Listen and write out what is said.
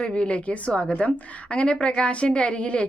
റിവ്യൂയിലേക്ക് സ്വാഗതം. അങ്ങനെ പ്രകാശിന്റെ അരികിലേക്ക്